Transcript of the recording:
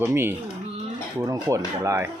ก็มี ผู้ลางคนก็หลาย